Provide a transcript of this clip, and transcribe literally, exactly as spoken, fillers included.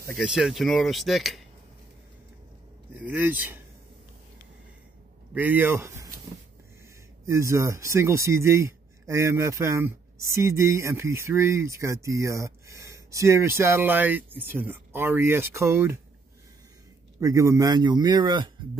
Like I said, it's an auto stick. There it is. Radio is a single C D, A M F M, C D, M P three. It's got the uh, Sirius satellite. It's an R E S code. Regular manual mirror.